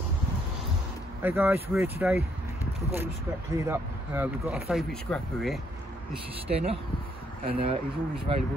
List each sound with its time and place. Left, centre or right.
1.2 s speech: centre
3.5 s speech: centre
6.4 s speech: centre